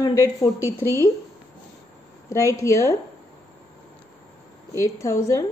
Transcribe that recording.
143, right here 8000.